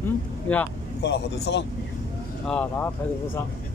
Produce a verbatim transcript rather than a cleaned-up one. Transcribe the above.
嗯，你好。过来后头吃了。啊，那排队不少。